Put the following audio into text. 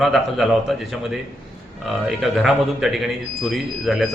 दाखल झाला होता, ज्याच्यामध्ये एका घरामधून त्या ठिकाणी चोरी झाल्याचा.